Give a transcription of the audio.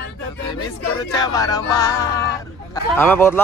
ତତେ ମିସ୍ କରୁଛେ ବାରମ୍ବାର। ଆମେ ବଦଲା।